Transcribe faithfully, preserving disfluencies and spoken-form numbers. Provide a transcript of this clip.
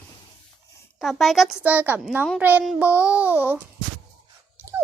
ต่อไปก็จะเจอกับน้องเรนโบว์